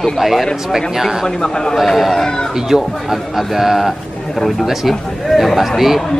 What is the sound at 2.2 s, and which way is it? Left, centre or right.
Speech, centre.